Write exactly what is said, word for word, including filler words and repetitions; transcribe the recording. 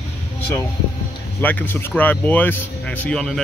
So like and subscribe, boys, and see you on the next.